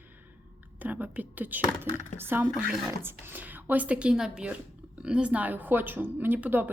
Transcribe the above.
Треба підточити сам олівець. Ось такий набір. Не знаю, хочу. Мені подобається.